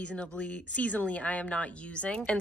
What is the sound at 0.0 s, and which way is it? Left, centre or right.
Speech, left.